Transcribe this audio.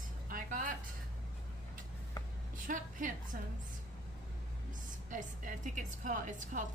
I got Chuck Pinson's, I think it's called.